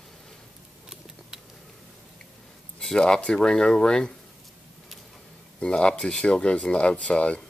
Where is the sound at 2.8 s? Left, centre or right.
Centre.